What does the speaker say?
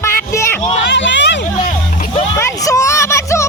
บาทเนี่ย มันสู้ มันสู้